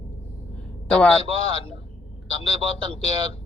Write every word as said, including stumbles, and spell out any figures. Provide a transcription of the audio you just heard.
แต่ว่า จำได้บ่อันจำได้บ่ตั้งแต่